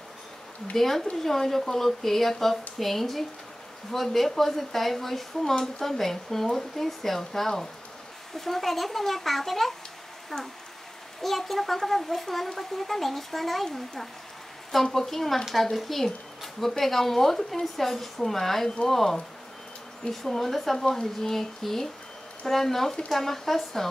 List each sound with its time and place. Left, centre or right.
0.7 s a child's voice: centre
14.7 s a child's voice: centre
20.0 s speech: left
20.3 s speech: centre